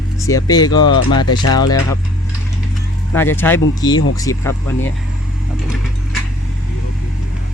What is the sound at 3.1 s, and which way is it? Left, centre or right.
Speech, centre.